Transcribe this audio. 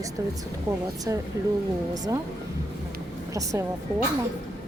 100% целюлоза. Красива форма.